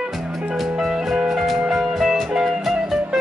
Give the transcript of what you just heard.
(no speech)